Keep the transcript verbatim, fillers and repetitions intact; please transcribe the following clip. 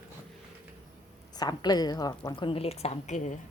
สามเกลอค่ะบางคนก็เรียกสามเกลอ